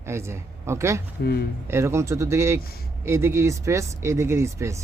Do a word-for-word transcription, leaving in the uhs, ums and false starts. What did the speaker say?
এই যে, ওকে। হুম। এরকম চতুর্দিকে এই- এইদিকে স্পেস, এইদিকে স্পেস।